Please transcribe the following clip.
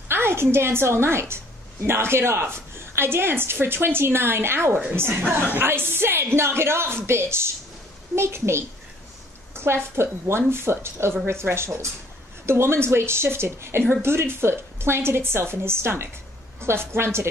I can dance all night. Knock it off. I danced for 29 hours. I said knock it off, bitch. Make me. Cleph put one foot over her threshold. The woman's weight shifted, and her booted foot planted itself in his stomach. Cleph grunted.